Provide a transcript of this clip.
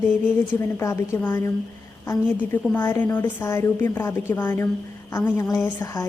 ദൈവിക ജീവൻ പ്രാപിക്കുവാനും അങ്ങേ ദിവ്യകുമാരനോട് സാരൂപ്യം പ്രാപിക്കുവാനും അങ്ങ് ഞങ്ങളെ സഹായിക്കും.